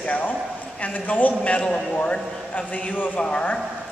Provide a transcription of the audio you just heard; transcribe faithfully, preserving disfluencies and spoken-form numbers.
Ago, and the Gold Medal Award of the U of R.